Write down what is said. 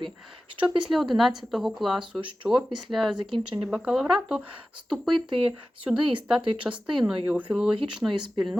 Що після 11 класу, що після закінчення бакалаврату вступити сюди і стати частиною філологічної спільноти.